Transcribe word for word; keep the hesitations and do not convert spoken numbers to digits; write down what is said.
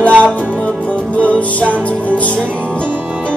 Light from up above shine through the trees.